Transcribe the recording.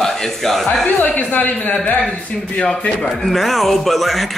It's got to be. I feel like it's not even that bad because you seem to be okay by now. Now, but like,